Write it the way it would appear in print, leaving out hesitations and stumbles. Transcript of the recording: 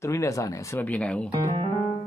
3နဲ့စနေအဆင်မပြေနိုင်ဘူး။